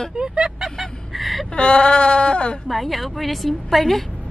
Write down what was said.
Banyak apa dia simpan eh.